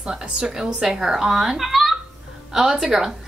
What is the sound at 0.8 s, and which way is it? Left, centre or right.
Speech, centre.